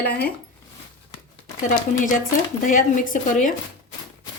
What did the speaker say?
आहे. तर आपण ह्याच्यात दह्यात मिक्स करूया.